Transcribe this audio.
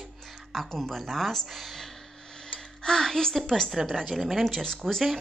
Acum vă las. Ah, este păstrăv, dragele mele, îmi cer scuze.